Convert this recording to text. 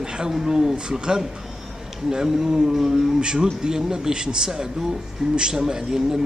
نحاولوا في الغرب نعملوا المجهود ديالنا باش نساعدوا المجتمع ديالنا.